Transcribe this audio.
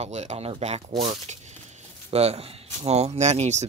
Outlet on her back worked. But, well, that needs to